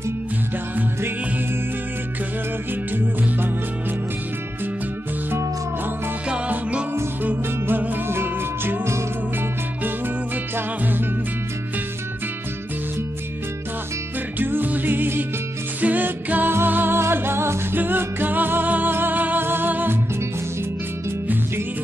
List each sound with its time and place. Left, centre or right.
2.9 s music: right
7.6 s music: right
14.4 s music: right
17.7 s music: right